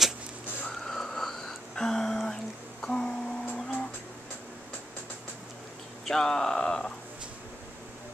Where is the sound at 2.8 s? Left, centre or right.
Centre.